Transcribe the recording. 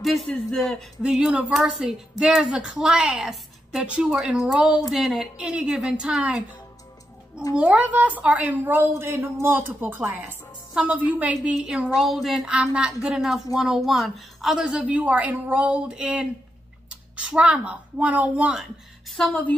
This is the university. There's a class that you are enrolled in at any given time. More of us are enrolled in multiple classes. Some of you may be enrolled in I'm Not Good Enough 101. Others of you are enrolled in Trauma 101. Some of you